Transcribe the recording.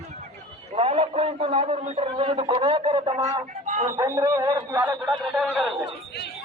4 into 400 metre ಇದು ಕೊನೆಯ ಕರೆ ತಮ್ಮ. ನೀವು ಬಂದ್ರೆ ಓಡಿಸಿ, ಯಾರೋ ಬಿಡಕ್ ರೆಡಿ ಆಗಿದ್ದಾರೆ.